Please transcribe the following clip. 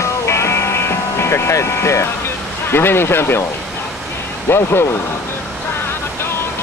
一回帰って。ディフェンディングチャンピオン、ジョン・ケリー。